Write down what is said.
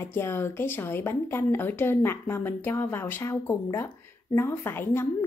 Chờ cái sợi bánh canh ở trên mặt mà mình cho vào sau cùng đó, nó phải ngấm.